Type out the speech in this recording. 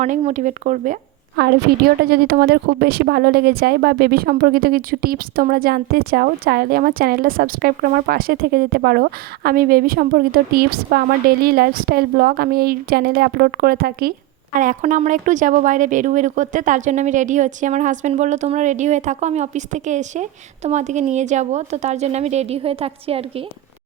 অনেক মোটিভেট করবে। আর ভিডিওটা যদি তোমাদের খুব বেশি ভালো লেগে যায় বা বেবি সম্পর্কিত কিছু টিপস তোমরা জানতে চাও, চাইলে আমার চ্যানেলটা সাবস্ক্রাইব করে আমার পাশে থেকে যেতে পারো। আমি বেবি সম্পর্কিত টিপস বা আমার daily lifestyle blog আমি এই চ্যানেলে আপলোড করে থাকি। আর এখন আমরা একটু যাব বাইরে বেরু বেরু করতে, তার জন্য আমি রেডি হচ্ছি। আমার হাজব্যান্ড বললো তোমরা রেডি হয়ে থাকো, আমি অফিস থেকে এসে তোমাদেরকে নিয়ে যাব। তো তার জন্য আমি রেডি হয়ে থাকছি আর কি।